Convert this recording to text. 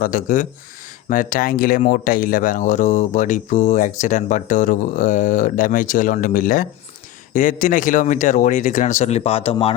போகிறதுக்கு. மாதிரி டேங்கிலே மோட்டை இல்லை பாருங்க, ஒரு வெடிப்பு ஆக்சிடென்ட் பட்டு ஒரு டேமேஜ்கள் ஒன்றும் இல்லை. இது எத்தனை கிலோமீட்டர் ஓடி இருக்கிறேன்னு சொல்லி பார்த்தோம்னா.